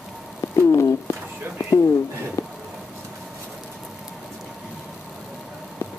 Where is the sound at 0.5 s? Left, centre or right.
Left.